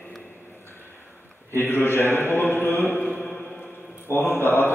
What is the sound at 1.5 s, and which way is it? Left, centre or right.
A man's voice, left.